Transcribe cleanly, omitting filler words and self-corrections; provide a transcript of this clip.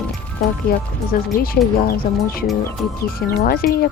Так як зазвичай я замочую якісь інвазії, як